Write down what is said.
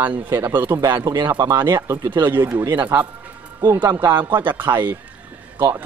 เขตอำเภอกระทุ่มแบนพวกนี้นะครับประมาณนี้ตรงจุดที่เรายืนอยู่นี่นะครับ กุ้งก้ามกรามก็จะไข่ เกาะ